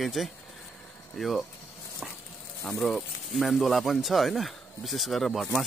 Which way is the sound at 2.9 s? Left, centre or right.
Centre.